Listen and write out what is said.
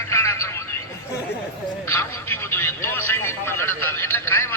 ટાણા કરવો જોઈએ, ખાવું પીવું જોઈએ, તો સૈનિકમાં લડત આવે. એટલે કાંઈ.